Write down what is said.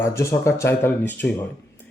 রাজ্য সরকার চায় তাহলে নিশ্চয়ই হয়।